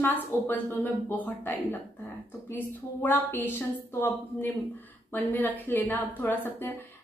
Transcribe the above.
Mask open में बहुत time लगता है, तो प्लीज़ थोड़ा पेशेंस तो आप अपने मन में रख लेना। आप थोड़ा सा अपने।